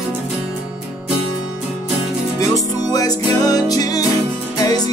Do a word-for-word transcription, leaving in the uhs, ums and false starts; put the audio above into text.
Deus, tu és grande, és.